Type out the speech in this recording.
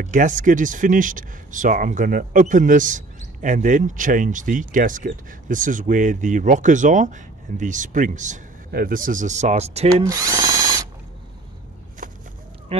Gasket is finished, so I'm going to open this and then change the gasket. This is where the rockers are and the springs. This is a size 10.